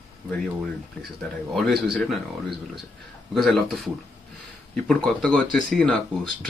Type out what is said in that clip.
Very old places that I always visit and I always will visit because I love the food. ఇప్పుడు కొత్తగా వచ్చేసి నాకు.